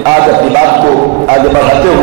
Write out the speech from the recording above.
आज अपनी बात को आगे बढ़ाते हुए।